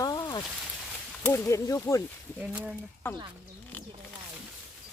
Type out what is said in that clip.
พุ่นเห็นอยู่พุ่น เห็นเงิน หลัง